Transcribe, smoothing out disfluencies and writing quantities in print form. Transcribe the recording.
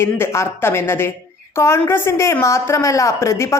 എന്ത് അർത്ഥമെന്നത്? കോൺഗ്രസിന്റെ മാത്രമല്ല പ്രതിപക്ഷ.